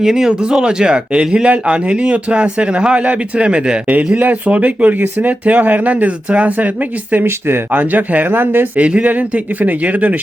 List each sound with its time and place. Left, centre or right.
0.0 s speech: centre; by 6.7 s right
7.3 s speech: right
7.7 s a man's voice: right
8.8 s a man's voice: right